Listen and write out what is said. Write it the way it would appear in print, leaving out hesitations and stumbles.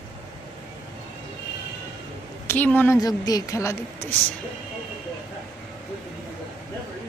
কি মনোযোগ দিয়ে খেলা দেখতেছে।